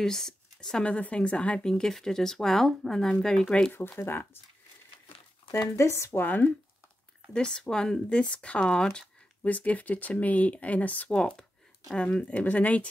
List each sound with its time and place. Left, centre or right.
0.0 s speech: centre
0.8 s speech: left
4.0 s speech: left
5.5 s speech: left
6.2 s speech: left
7.3 s speech: centre
9.5 s speech: left